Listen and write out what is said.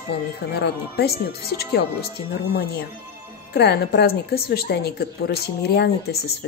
Изпълниха народни песни от всички области на Румъния. В края на празника свещеникът пораси миряните със.